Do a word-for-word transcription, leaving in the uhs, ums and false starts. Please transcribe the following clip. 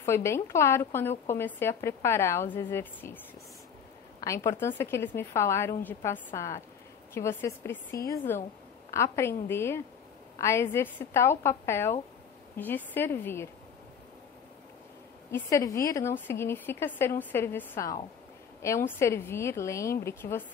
Foi bem claro quando eu comecei a preparar os exercícios. A importância que eles me falaram de passar, que vocês precisam aprender a exercitar o papel de servir. E servir não significa ser um serviçal. É um servir, lembre que você